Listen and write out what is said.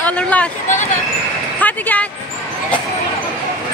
Alırlar. Hadi gel.